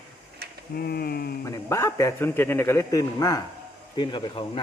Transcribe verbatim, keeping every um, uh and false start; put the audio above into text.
อืม มันนี่บ้าแปดศูนย์เจ็ดนี่ก็เลยตื่นขึ้นมาตื่นเข้าไปเข้าห้องน้ำ